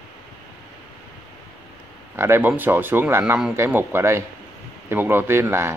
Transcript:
Ở đây bấm sổ xuống là 5 cái mục ở đây. Thì mục đầu tiên là